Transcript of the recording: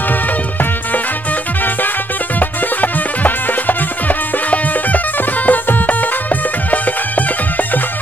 (no speech)